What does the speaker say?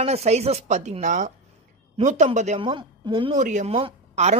sizes பார்த்தீங்கன்னா 150 mm, 300 mm,